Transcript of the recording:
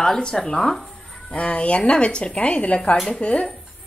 தாளிச்சிடலாம். எண்ணெய் வச்சுருக்கேன். இதில் கடுகு,